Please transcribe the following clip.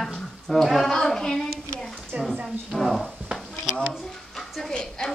Oh, Canon, yeah. 好，好。 It's okay.